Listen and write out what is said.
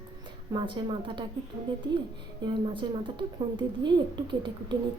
মাছের মাথাটাকে তুলে দিয়ে এবার মাছের মাথাটা খুন্তি দিয়ে একটু কেটে কুটে নিচ্ছি।